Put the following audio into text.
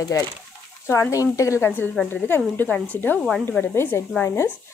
So அந்த integral consider பண்ணுறதுக்கு I'm going to consider 1 divided by z minus.